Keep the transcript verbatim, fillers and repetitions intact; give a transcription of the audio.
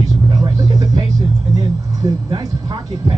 Right. Look at the patience and then the nice pocket pass.